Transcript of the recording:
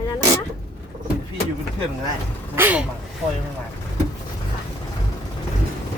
แล้วนะคะ พี่อยู่เป็นเพื่อนก็ได้ไม่เข้ามาพ่อยังไม่มา